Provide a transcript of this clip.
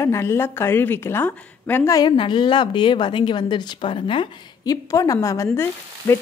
நல்லா கழுவிக்கலாம். வெங்காயம் நல்லா அப்படியே வதங்கி வந்துடுச்சு பாருங்கள். இப்போ நம்ம வந்து